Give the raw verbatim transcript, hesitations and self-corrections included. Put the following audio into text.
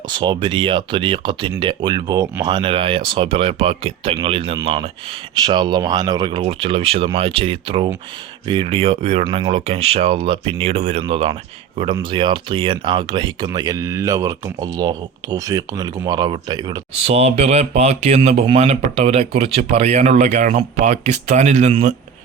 സാബിരിയ ത്വരീഖത്തിന്റെ ഉത്ഭവം മഹാനരായ സാബിറെ പാക്ക് തങ്ങളിൽ നിന്നാണ്. ഇൻഷാ അല്ലാഹ് മഹാനവറുകളെ കുറിച്ചുള്ള വിശദമായ ചരിത്രവും വീഡിയോ വിവരണങ്ങളൊക്കെ ഇൻഷാ അല്ലാഹ് പിന്നീട് വരുന്നതാണ്. ഇവിടം സിയാർത്ത് ചെയ്യാൻ ആഗ്രഹിക്കുന്ന എല്ലാവർക്കും അള്ളാഹു തൗഫീഖ് നൽകുമാറാവട്ടെ. ഇവിടെ സാബിറെ പാക്ക് എന്ന് ബഹുമാനപ്പെട്ടവരെ കുറിച്ച് പറയാനുള്ള കാരണം പാകിസ്ഥാനിൽ നിന്ന്.